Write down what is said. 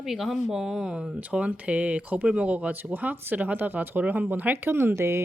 가 한번 저한테 겁을 먹어가지고 하악질을 하다가 저를 한번 할켰는데.